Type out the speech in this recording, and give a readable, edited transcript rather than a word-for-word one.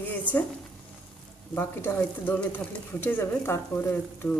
গিয়েছে, বাকিটা হয়তো দমে থাকলে ফুটে যাবে, তারপরে একটু।